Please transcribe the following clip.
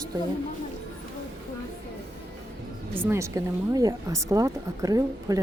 Коштує. Знижки немає, а склад акрил.